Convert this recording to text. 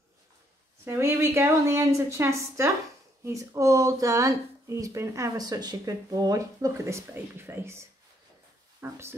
So here we go on the ends of Chester. He's all done. He's been ever such a good boy. Look at this baby face. Absolutely.